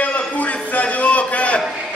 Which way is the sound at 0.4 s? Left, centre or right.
Left.